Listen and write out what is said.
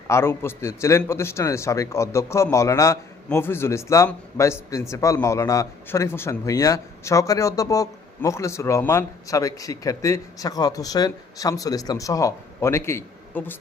আরও উপস্থিত ছিলেন প্রতিষ্ঠানের সাবেক অধ্যক্ষ মাওলানা মফিজুল ইসলাম, ভাইস প্রিন্সিপাল মাওলানা শরীফ হোসেন ভূঁইয়া, সহকারী অধ্যাপক মোখলেসুর রহমান, সাবেক শিক্ষার্থী সাখাওয়াত হোসেন, শামসুল ইসলাম সহ অনেকেই।